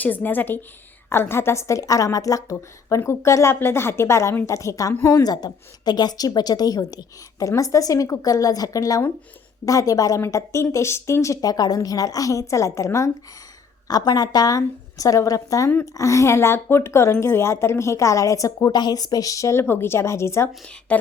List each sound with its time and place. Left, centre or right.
0.0 s a woman's voice: left
5.2 s a woman's voice: left
10.3 s a woman's voice: left
13.8 s a woman's voice: left
18.7 s a woman's voice: left
19.5 s a woman's voice: left
20.9 s speech: centre